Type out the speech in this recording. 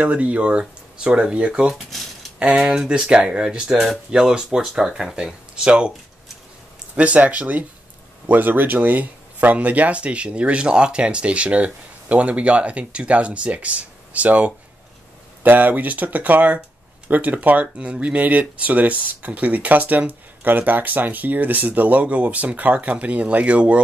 Utility or sort of vehicle. And this guy, just a yellow sports car kind of thing. So this actually was originally from the gas station, the original Octan station, or the one that we got, I think, 2006. So that we just took the car, ripped it apart, and then remade it so that it's completely custom. Got a back sign here. This is the logo of some car company in Lego World.